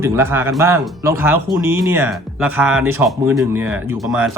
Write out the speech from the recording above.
ถึงราคากันบ้าง รองเท้าคู่นี้เนี่ยราคาในช็อปมือหนึ่งเนี่ยอยู่ประมาณ